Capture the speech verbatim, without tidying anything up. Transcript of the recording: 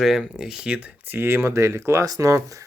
Хід цієї моделі. Класно.